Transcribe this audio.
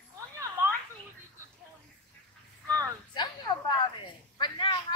Only your mom told you to come first. Tell me about it. But now.